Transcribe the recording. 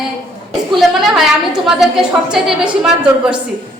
স্কুলে মনে হয় আমি তোমাদেরকে সবচাইতে বেশি মারধর করছি।